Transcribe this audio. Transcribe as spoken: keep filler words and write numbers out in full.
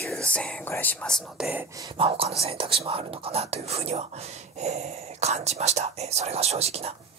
きゅうせんえんぐらいしますので、まあ、他の選択肢もあるのかなというふうには、えー、感じました。えー、それが正直な。